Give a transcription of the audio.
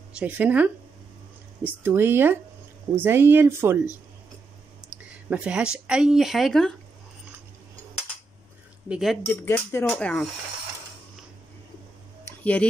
شايفينها مستوية وزي الفل، ما فيهاش اي حاجة، بجد بجد رائعة. يا ريت.